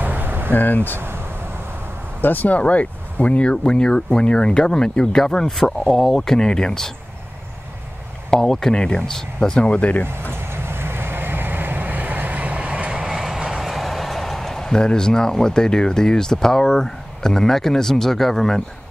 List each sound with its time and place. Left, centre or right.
0.0 s vehicle: right
0.5 s speech: left
0.9 s a sound: right
2.2 s speech: left; by 6.9 s centre
8.3 s speech: centre
10.3 s vehicle: right
13.6 s speech: centre